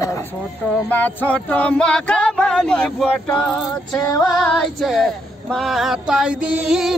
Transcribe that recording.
छोटोमा छोटो मखमली भोटो छेवाइ छे माताइदिन।